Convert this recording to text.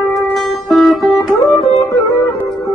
(no speech)